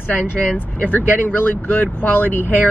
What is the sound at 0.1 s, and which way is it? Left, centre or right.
Speech, left.